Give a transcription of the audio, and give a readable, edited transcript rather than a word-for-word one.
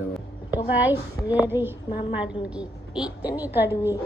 तो गाइस ये रही मामा अर्जुन की इतनी कड़वी।